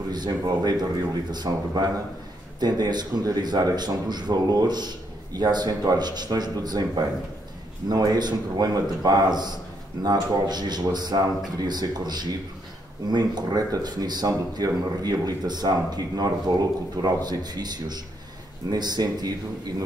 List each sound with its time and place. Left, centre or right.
0.1 s speech: right
7.9 s speech: right
13.5 s speech: right